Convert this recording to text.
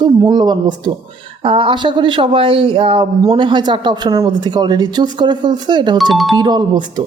মূল্যবান বস্তু। আশা করি সবাই মনে হয় চারটা অপশনের মধ্যে থেকে অলরেডি চুজ করে ফেলছে। এটা হচ্ছে বিরল বস্তু।